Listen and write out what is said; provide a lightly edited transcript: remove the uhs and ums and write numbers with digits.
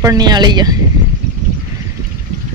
पड़ने वाली है।